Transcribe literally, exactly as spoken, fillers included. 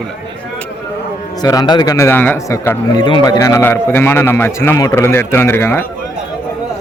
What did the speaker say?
So ரெண்டாவது கன்று தாங்க. ஸோ கண் இதுவும் பார்த்தீங்கன்னா நல்லா அற்புதமான நம்ம சின்ன மோட்டர்லேருந்து எடுத்துகிட்டு வந்திருக்காங்க.